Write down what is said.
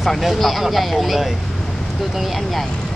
ฝั่งหนึ่ง จะมีอันใหญ่อันเล็ก เลย ดูตรงนี้อันใหญ่